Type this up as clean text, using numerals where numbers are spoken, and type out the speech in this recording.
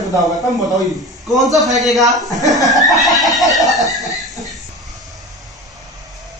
बताओगा, तुम बताओ ये। कौन सा फेंकेगा?